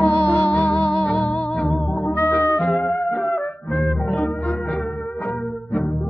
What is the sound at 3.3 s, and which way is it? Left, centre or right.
Music, centre.